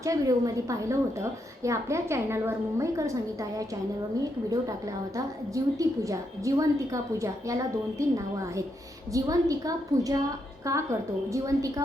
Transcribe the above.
च्या व्हिडिओमध्ये पाहिलं होतं, या आपल्या चॅनलवर मुंबईकर संगीता या चॅनलवर मी एक व्हिडिओ टाकला होता, जीवती पूजा, जिवंतिका पूजा, याला 2-3 नावं आहेत. जिवंतिका पूजा का करतो? जिवंतिका.